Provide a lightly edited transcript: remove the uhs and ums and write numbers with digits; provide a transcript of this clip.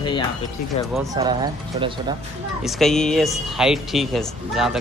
है यहाँ पे, ठीक है, बहुत सारा है छोटा छोटा। इसका ये हाइट ठीक है जहाँ तक।